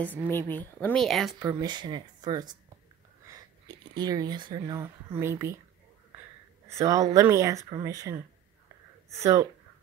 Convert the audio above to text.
Maybe. Let me ask permission at first. Either yes or no, maybe. So let me ask permission. So.